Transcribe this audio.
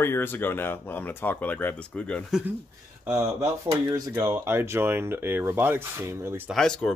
Years ago now, well, I'm going to talk while I grab this glue gun. About 4 years ago, I joined a robotics team, or at least a high school.